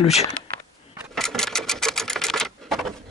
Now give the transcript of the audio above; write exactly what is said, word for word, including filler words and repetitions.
Ключ.